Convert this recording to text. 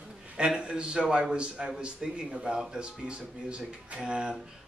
And so I was thinking about this piece of music, and